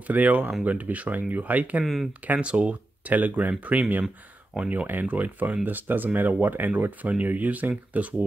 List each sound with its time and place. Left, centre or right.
0.0 s speech: right
4.8 s speech: right